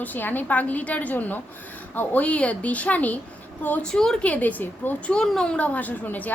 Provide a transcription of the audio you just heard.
শিয়ানি পাগলিটার জন্য ওই দিশানি প্রচুর কেঁদেছে, প্রচুর নোংরা ভাষা শুনেছে।